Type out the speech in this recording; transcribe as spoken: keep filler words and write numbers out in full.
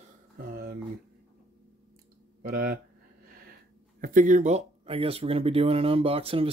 Um, but uh, I figured, well, I guess we're gonna be doing an unboxing of a